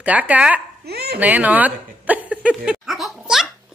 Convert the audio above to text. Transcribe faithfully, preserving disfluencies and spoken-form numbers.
Kakak, Nenot. Oke, siap.